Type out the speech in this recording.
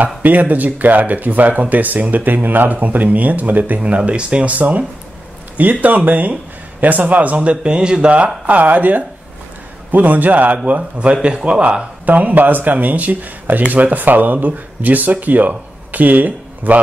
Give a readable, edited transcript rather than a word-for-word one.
A perda de carga que vai acontecer em um determinado comprimento, uma determinada extensão, e também essa vazão depende da área por onde a água vai percolar. Então, basicamente, a gente vai estar falando disso aqui, ó, que